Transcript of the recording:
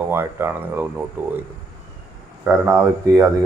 ായിട്ടാണ് നിങ്ങൾ മുന്നോട്ട് പോയത്. കാരണം ആ വ്യക്തി അധികം.